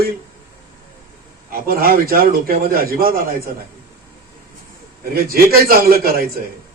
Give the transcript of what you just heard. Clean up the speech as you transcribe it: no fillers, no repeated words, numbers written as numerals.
होईल. आपण हा विचार डोक्यामध्ये अजिबात आणायचा नाही, कारण की जे काही चांगलं करायचं आहे.